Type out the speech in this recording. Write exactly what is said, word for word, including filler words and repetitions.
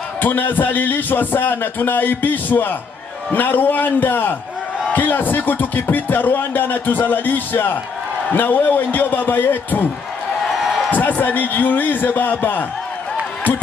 Tunazalilishwa sana, tunaaibishwa na Rwanda. Kila siku tukipita Rwanda anatuzalalisha, na wewe ndio baba yetu. Sasa nijiulize baba.